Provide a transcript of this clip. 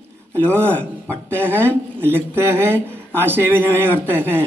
लोग पढ़ते हैं, लिखते हैं, ആശയവിനിമയം करते हैं।